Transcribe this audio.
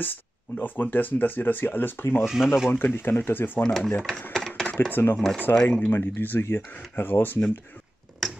Und aufgrund dessen, dass ihr das hier alles prima auseinanderbauen könnt, ich kann euch das hier vorne an der Spitze nochmal zeigen, wie man die Düse hier herausnimmt.